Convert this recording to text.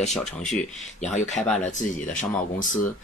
小程序，然后又开办了自己的商贸公司。